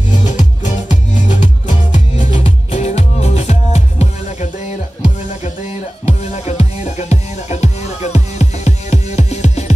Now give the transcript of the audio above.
Contigo, contigo, quiero gozar. Mueve la cadera, mueve la cadera, mueve la cadera, cadera, cadera, cadera.